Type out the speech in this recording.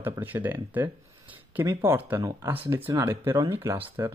Precedente, che mi portano a selezionare per ogni cluster.